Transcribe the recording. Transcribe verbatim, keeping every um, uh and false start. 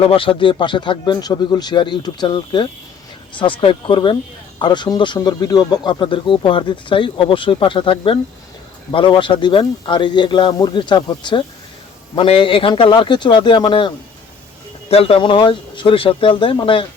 ভালোবাসা দিয়ে পাশে থাকবেন। শফিকুল শেয়ার ইউটিউব চ্যানেলকে সাবস্ক্রাইব করবেন। আরও সুন্দর সুন্দর ভিডিও আপনাদেরকে উপহার দিতে চাই, অবশ্যই পাশে থাকবেন, ভালোবাসা দিবেন। আর এই যে এগুলা মুরগির চাপ হচ্ছে, মানে এখানকার লার্কে চূড়া দিয়ে মানে তেলটা মনে হয় সরিষার তেল দেয়, মানে।